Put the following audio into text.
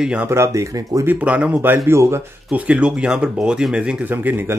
यहाँ पर आप देख रहे हैं कोई भी पुराना मोबाइल भी होगा तो उसके लुक यहाँ पर बहुत ही अमेजिंग किस्म के निकलने।